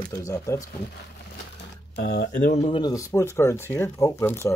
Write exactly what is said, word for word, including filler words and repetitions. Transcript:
Those out. That's cool. Uh, and then we move into the sports cards here. Oh, I'm sorry.